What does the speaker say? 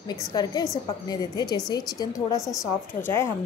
Mix करके इसे पकने देते हैं। जैसे ही चिकन थोड़ा सा सॉफ्ट हो जाए, हम।